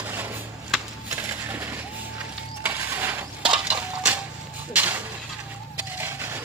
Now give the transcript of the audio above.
(no speech)